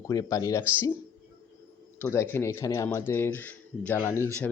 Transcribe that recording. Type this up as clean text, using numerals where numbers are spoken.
পুকুরে পানি রাখছি। তো দেখেন এখানে আমাদের জ্বালানি হিসাবে।